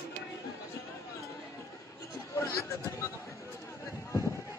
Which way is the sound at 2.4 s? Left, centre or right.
Left.